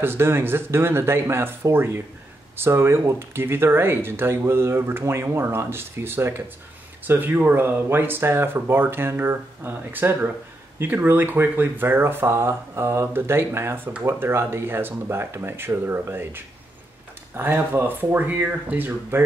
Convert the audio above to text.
Is doing is it's doing the Datemath for you. So it will give you their age and tell you whether they're over 21 or not in just a few seconds. So if you were a wait staff or bartender, etc., you could really quickly verify the date math of what their ID has on the back to make sure they're of age. I have four here. These are very